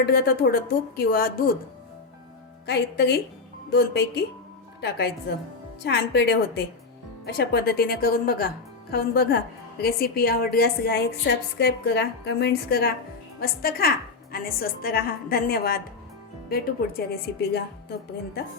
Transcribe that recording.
पडलं तर थोडं तूप किंवा दूध काहीतरी दोनपैकी टाकायचं. छान पेढे होते. अशा पद्धतीने करून बघा, खाऊन बघा. रेसिपी आवडल्यास लाईक, सबस्क्राईब करा, कमेंट्स करा. मस्त खा आणि स्वस्त राहा. धन्यवाद. भेटू पुढच्या रेसिपीला, तोपर्यंत.